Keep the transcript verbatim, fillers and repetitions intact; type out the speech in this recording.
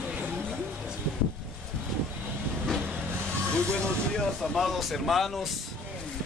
Muy buenos días, amados hermanos.